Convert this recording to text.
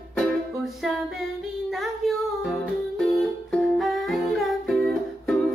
おしゃべりな夜に I love you。